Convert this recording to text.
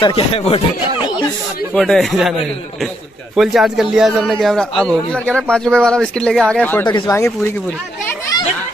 Sir क्या है, photo photo जाना है। फुल चार्ज कर लिया है सर ने कैमरा, अब होगी। सर कह रहे हैं 5 रुपए वाला बिस्किट लेके आ गए, फोटो खिंचवाएंगे पूरी की पूरी।